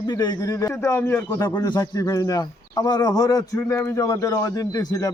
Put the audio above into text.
বিদায় করে দেয়। তো আমি আর কোথাও কোনো চাকরি পাই না। আমার অপরাধ শুনে আমি জমাতের অধীনতে ছিলাম।